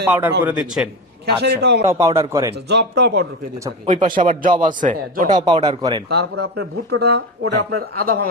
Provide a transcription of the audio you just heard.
Powder করে দিচ্ছেন। খেসারিটাও powder করেন। জবটাও পাউডার করে দিয়ে থাকি। ওই পাশে আবার জব আছে, ওটাও পাউডার করেন। তারপরে আপনার ভুট্টোটা, ওটা আপনার আধা ভাঙা।